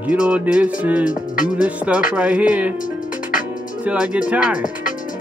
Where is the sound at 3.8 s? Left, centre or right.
Centre.